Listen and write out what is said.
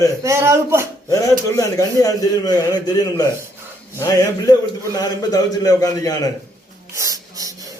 வேற ஆளுப்பா. வேற யாரும் சொல்லு. அந்த கண்ணி யாரும் தெரியும், எனக்கு தெரியணும்ல. நான் என் பிள்ளைய கொடுத்து போட்டு நான் ரொம்ப தவிச்சுல உட்காந்துக்கானே.